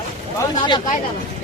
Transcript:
दादा, काय झालं?